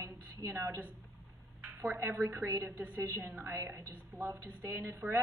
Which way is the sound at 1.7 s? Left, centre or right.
Right.